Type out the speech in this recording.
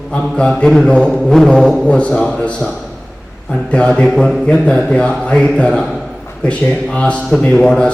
आमकां दिल्लो उलो हो जावन आसा. आनी त्या देखून येता त्या आयतारा कशें आज तुमी व्हड.